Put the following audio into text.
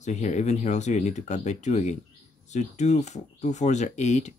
So here, even here also you need to cut by 2 again. So 2 4 4 are 8.